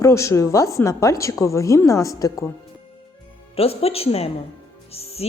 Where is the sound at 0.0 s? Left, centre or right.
Centre.